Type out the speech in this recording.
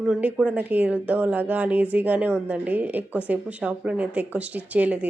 నుండి కూడా నాకు ఏదోలాగా అన్ఈజీగానే ఉందండి. ఎక్కువసేపు షాప్లోనైతే ఎక్కువ స్టిచ్ చేయలేదు.